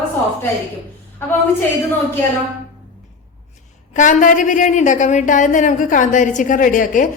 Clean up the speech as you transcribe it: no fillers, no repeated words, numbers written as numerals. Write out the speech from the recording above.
Soft ആയിരിക്കും. അപ്പൊ നമുക്ക് ചെയ്ത് നോക്കിയാലോ. കാന്താരി ബിരിയാണി ഉണ്ടാക്കാൻ വേണ്ടിയിട്ട് ആദ്യം തന്നെ നമുക്ക് കാന്താരി ചിക്കൻ റെഡിയാക്കി.